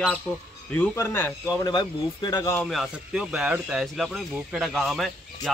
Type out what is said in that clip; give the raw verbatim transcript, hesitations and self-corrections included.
आपको व्यू करना है तो अपने भाई भूपखेड़ा गांव में आ सकते हो, बैड तहसील अपने भूपखेड़ा गांव है।